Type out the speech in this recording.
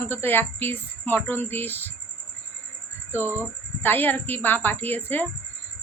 অন্তত এক piece mutton this. তো তাই আর কি মা পাঠিয়েছে।